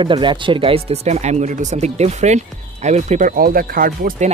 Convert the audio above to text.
The Ratshed, guys, this time I'm going to do something different. I will prepare all the cardboards, then